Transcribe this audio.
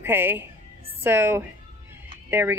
Okay, so there we